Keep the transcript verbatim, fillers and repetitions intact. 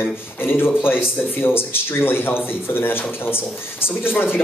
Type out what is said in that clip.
And into a place that feels extremely healthy for the National Council. So we just want to take